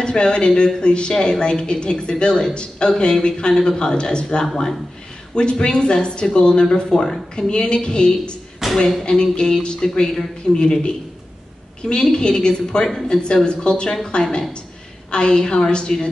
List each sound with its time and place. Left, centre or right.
0.0 s a woman's voice: left
8.6 s a sound: centre
9.0 s a woman's voice: left
11.9 s a woman's voice: left